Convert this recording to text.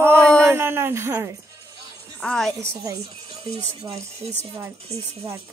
No, no, no, no. Alright. Please survive, please survive, please survive, please survive.